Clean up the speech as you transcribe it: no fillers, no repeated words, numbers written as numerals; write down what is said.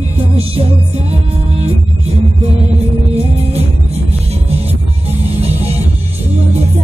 把收藏珍贵。千万别。